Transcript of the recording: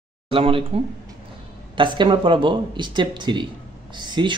আসসালামু আলাইকুম। আজকে আমরা পড়াবো স্টেপ 3 সি।